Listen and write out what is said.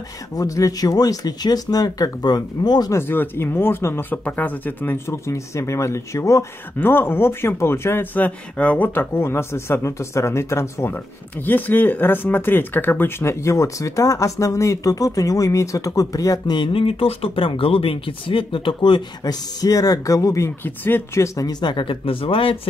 Вот для чего, если честно, как бы можно сделать и можно, но чтобы показывать это на инструкции, не совсем понимаю для чего. Но, в общем, получается вот такой у нас с одной стороны трансформер. Если рассмотреть, как обычно, его цвета основные, то тут у него имеется вот такой приятный, ну не то что прям голубенький цвет, но такой серо-голубенький цвет, честно, не знаю, как это называется.